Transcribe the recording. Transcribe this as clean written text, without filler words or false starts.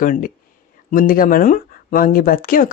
ముందుగా మనం వాంగీబాత్కి ఒక